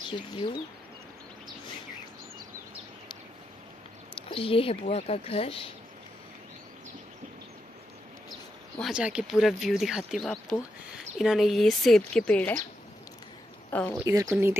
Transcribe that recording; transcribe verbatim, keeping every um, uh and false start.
ये व्यू, और ये है बुआ का घर। वहाँ जाके पूरा व्यू दिखाती हूँ आपको। इन्होंने ये सेब के पेड़ है, और इधर को नहीं।